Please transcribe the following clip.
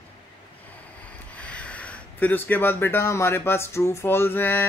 फिर उसके बाद बेटा हमारे पास ट्रू फॉल्स हैं।